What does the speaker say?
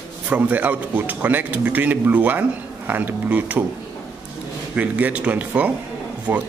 From the output, connect between blue 1 and blue 2. We'll get 24 volts.